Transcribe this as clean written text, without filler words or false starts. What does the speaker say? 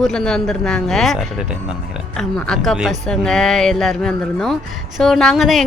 ஊர்லேருந்து வந்திருந்தாங்க. Saturday time தான் நினைக்கிறேன். ஆமாம், அக்கா பசங்க எல்லாருமே வந்திருந்தோம். ஸோ நாங்கள் தான்.